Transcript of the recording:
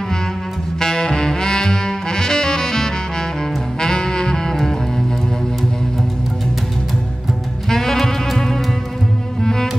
(no speech)